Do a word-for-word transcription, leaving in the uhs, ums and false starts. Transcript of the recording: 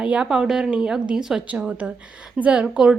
या पावडरनी अगदी स्वच्छ होतं. जर कोरडं.